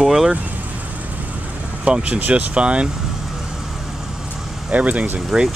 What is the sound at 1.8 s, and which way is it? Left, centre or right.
Speech, right.